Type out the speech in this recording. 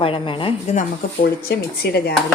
പഴം വേണം. ഇത് നമുക്ക് പൊളിച്ച് മിക്സിയുടെ ജാറിൽ.